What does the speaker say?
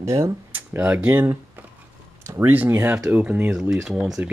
Down. Again, reason you have to open these at least once, they've